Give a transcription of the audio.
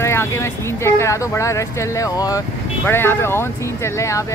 यहाँ के मैं सीन चेक करा तो बड़ा रश चल रहा है और बड़ा यहाँ पे ऑन सीन चल रहा है। यहाँ पे।